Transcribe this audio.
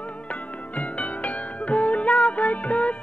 बोलावतो.